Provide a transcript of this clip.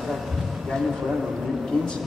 ¿Qué año fue? En 2015.